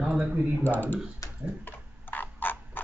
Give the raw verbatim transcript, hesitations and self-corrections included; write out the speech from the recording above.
Now let me read values. Right?